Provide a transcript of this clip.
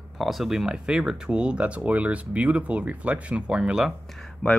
Possibly my favorite tool, that's Euler's beautiful reflection formula, by